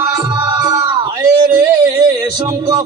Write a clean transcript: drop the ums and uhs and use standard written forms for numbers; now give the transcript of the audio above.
আয় রে শঙ্খ।